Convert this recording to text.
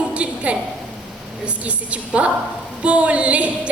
Memungkinkan. Rezeki secupak boleh.